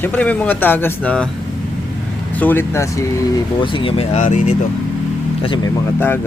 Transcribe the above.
Siyempre may mga tagas na sulit na si Bossing yung may-ari nito. Kasi may mga tagas.